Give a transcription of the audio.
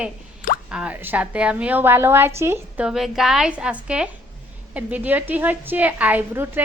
আর সাথে আমিও ভালো আছি। তবে গাইস, আজকে ভিডিওটি হচ্ছে আইব্রো।